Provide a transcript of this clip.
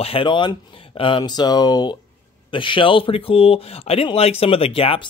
Head on. So the shell's pretty cool. I didn't like some of the gaps.